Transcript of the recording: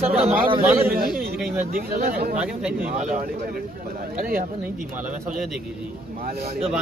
माला मिली नहीं कहीं, मैं देख आगे कहीं नहीं माला। अरे यहाँ पर नहीं थी माला, मैं सब जगह देखी थी। तो।